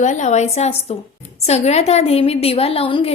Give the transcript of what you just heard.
लावायचा असतो. सगळ्यात आधी मी दिवा लावून.